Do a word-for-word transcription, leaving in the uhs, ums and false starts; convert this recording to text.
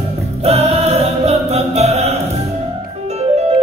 Ba-da-ba-ba-ba.